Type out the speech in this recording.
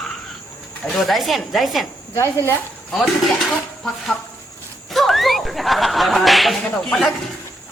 એ તો જાય છે ને, જાય છે ને. જાય છે લે. હવે તું કે ફક ફક.